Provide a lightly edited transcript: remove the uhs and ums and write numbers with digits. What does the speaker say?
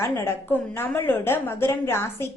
நடக்கும். நம்மளோட மகரம் ராசி.